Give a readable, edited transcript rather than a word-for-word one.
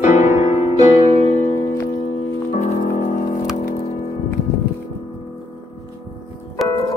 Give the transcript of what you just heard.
(no speech)